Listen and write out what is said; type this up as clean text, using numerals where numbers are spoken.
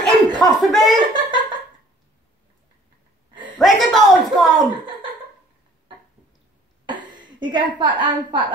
Impossible! Where's the balls gone? You get fatter and fatter.